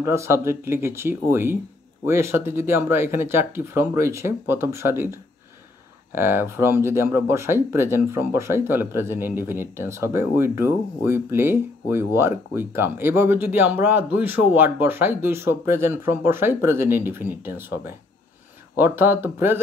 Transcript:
আমরা সাবজেক্ট লিখেছি উই। উইয়ের সাথে যদি আমরা এখানে চারটি ফর্ম রয়েছে, প্রথম সারির ফর্ম যদি আমরা বসাই, প্রেজেন্ট ফর্ম বসাই, তাহলে present indefinite tense হবে। We do, we play, we work, we come. এভাবে যদি আমরা 200 ওয়ার্ড বসাই, 200 প্রেজেন্ট ফর্ম বসাই, present indefinite tense হবে। অর্থাৎ প্রেজেন্ট।